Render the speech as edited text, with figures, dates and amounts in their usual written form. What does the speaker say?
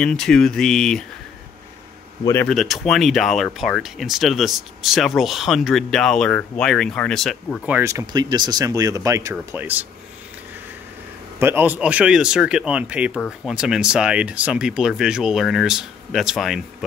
Into the whatever the $20 part instead of the several hundred-dollar wiring harness that requires complete disassembly of the bike to replace. But I'll show you the circuit on paper once I'm inside. Some people are visual learners. That's fine.